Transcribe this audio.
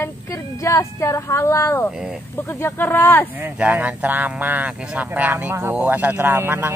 Kerja secara halal, bekerja keras. Jangan ceramah ki sampean iku, asal ceramah nang.